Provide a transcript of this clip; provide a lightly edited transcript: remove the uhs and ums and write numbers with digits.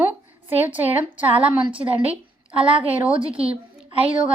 Save చేయడం చాలా మంచిదండి. అలాగే రోజుకి 5.